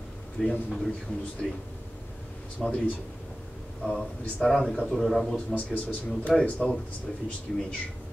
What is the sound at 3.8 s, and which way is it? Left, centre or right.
Speech, left.